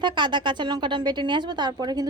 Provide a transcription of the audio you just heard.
আদা কাঁচা লঙ্কাটা বেটে নিয়ে আসবো, তারপরে কিন্তু।